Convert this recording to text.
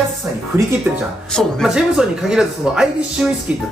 やすさに振り切ってるじゃん。そうだね。まあ、ジェムソンに限らずそのアイリッシュウイスキーって。